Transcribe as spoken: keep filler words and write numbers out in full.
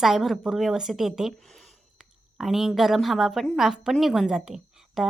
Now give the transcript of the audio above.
साय भरपूर व्यवस्थित येते आणि गरम हवा पण वाफ पण निघून जाते. तर.